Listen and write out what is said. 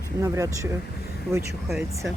Навряд чи вичухається.